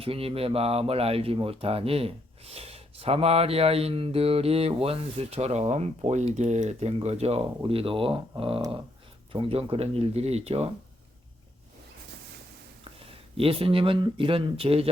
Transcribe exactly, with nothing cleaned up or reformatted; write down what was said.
주님의 마음을 알지 못하니 사마리아인들이 원수처럼 보이게 된 거죠. 우리도 어, 종종 그런 일들이 있죠. 예수님은 이런 제자